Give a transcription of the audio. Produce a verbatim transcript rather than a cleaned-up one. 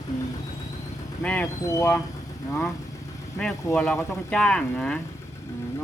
อืม แม่ครัวเนาะ แม่ครัวเราก็ต้องจ้างนะอืม